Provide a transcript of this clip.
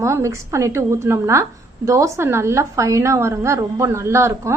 Mix பண்ணிவிட்டு ஊற்றினோம்னா தோசை நல்லா ஃபைனாக வருங்க, ரொம்ப நல்லா இருக்கும்.